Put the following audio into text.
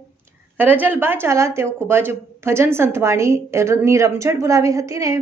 રજલબા ઝાલા તેઓ ખૂબ જ ભજન સંતવાણીની રમઝટ બોલાવી હતી ને.